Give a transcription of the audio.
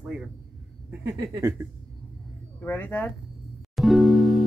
Later. You ready, Dad?